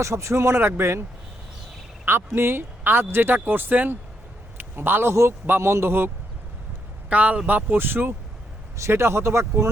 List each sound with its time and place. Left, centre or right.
0.0 s speech: right
2.0 s speech: right
4.5 s a sound: right
5.5 s speech: right
7.1 s speech: right
7.4 s speech: right
8.9 s speech: right